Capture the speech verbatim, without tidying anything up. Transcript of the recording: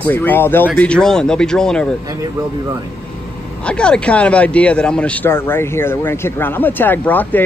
Week. Oh, they'll be drolling. They'll be drolling over it. And it will be running. I got a kind of idea that I'm gonna start right here that we're gonna kick around. I'm gonna tag Brock Davis.